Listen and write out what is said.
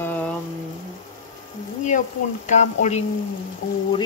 Eu pun cam o linguriță.